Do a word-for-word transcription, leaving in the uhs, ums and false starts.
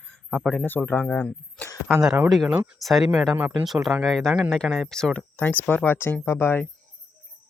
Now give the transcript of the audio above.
அப்படின்னு சொல்கிறாங்க. அந்த ரவுடிகளும் சரி மேடம் அப்படின்னு சொல்கிறாங்க. இதாங்க இன்றைக்கான episode. Thanks for வாட்சிங். பாய்.